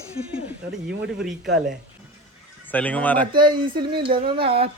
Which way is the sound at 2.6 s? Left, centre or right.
Centre.